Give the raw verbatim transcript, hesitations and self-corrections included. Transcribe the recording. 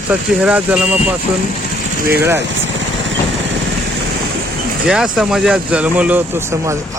चा चेहरा जन्मापासून वेगळाच. ज्या समाजात जन्मलो तो समाज.